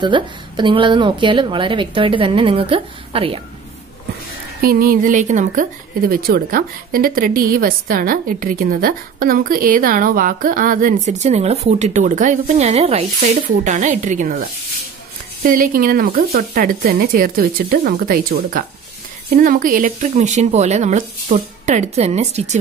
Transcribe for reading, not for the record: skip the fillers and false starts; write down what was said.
അപ്പൊ നിങ്ങളത് നോക്കിയാൽ വളരെ വ്യക്തമായിട്ട് തന്നെ നിങ്ങൾക്ക് അറിയാം. ഇനി ഇതിലേക്ക് നമുക്ക് ഇത് വെച്ച് കൊടുക്കാം. ഇതിന്റെ ത്രെഡ് ഈ വശത്താണ് ഇട്ടിരിക്കുന്നത്. അപ്പൊ നമുക്ക് ഏതാണോ വാക്ക് അതനുസരിച്ച് നിങ്ങൾ ഫൂട്ട് ഇട്ട് കൊടുക്കുക. ഇതിപ്പോ ഞാൻ റൈറ്റ് സൈഡ് ഫൂട്ടാണ് ഇട്ടിരിക്കുന്നത്. അപ്പൊ ഇതിലേക്ക് ഇങ്ങനെ നമുക്ക് തൊട്ടടുത്ത് തന്നെ ചേർത്ത് വെച്ചിട്ട് നമുക്ക് തയ്ച്ചു കൊടുക്കാം. പിന്നെ നമുക്ക് ഇലക്ട്രിക് മെഷീൻ പോലെ നമ്മൾ തൊട്ടടുത്ത് തന്നെ സ്റ്റിച്ച്